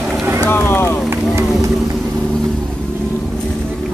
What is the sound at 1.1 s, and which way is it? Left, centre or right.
Run, right.